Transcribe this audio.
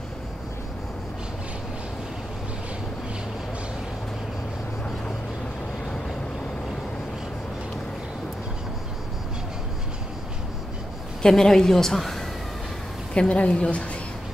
Che è meravigliosa, che è meravigliosa, sì.